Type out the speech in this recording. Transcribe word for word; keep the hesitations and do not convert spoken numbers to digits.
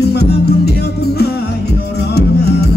มาคนเดียวทำหน้าเหี่ยวร้องไห้